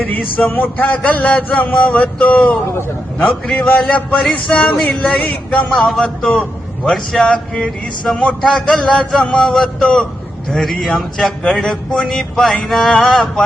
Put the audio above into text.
रीस मोठा गल्ला जमवतो, नोकरीवाल्या परिसा मी लई कमावतो. वर्षाखेरीस मोठा गल्ला जमवतो, तरी आमच्याकडं कोणी पाहिना.